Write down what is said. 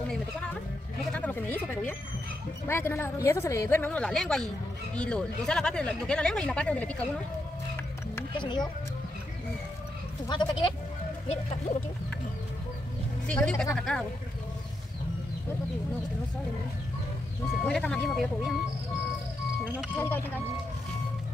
Medio me tocó nada más. No fue tanto lo que me hizo, pero bien. Vaya que no la agarró. Y eso se le duerme a uno la lengua o sea, la parte de lo que es la lengua y la parte donde le pica a uno. ¿Qué se me dio? Tu mano toca aquí, ve. Mira, está duro aquí. Sí, yo digo que está cargada, güey. No, es que no sale, no. No se muere, está más viejo que yo todavía, ¿no? No, no.